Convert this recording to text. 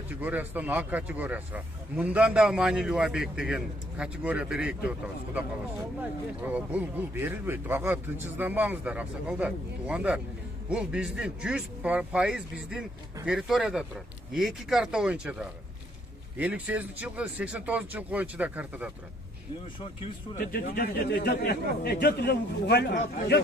Категориясынан А категориясына, мындан да маанилүү объект деген категория берейик деп атабыз, кудай кааласа. Бул берилбейт, ага тынчсызданбаңыздар, аксакалдар, туугандар. Бул биздин 100% биздин территорияда турат. Эки карта боюнча дагы, 58-жылкы, 89-жылкы боюнча да картада турат. Эми ошо кибиз туура. Жок, угайлы. Жок.